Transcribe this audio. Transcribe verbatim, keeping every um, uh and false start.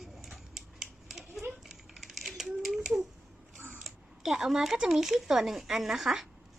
แกะออกมาก็จะมีที่ตัวหนึ่งอันนะคะ